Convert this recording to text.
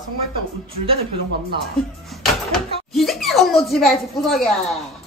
성공했다고 우쭐대는 표정 봤나? 뒤집개 건너 집에 집구석에.